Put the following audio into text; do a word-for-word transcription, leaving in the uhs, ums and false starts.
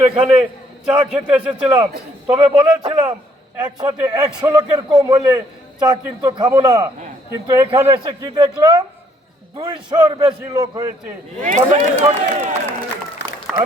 এখানে চা খেতে এসেছিলাম, তবে বলেছিলাম একসাথে একশো লোকের কম হলে চা কিন্তু খাবো না, কিন্তু এখানে এসে কি দেখলাম, দুইশোর বেশি লোক হয়েছে। কথা কি সঠিক?